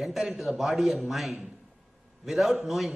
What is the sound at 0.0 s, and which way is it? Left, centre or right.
A man's voice, centre.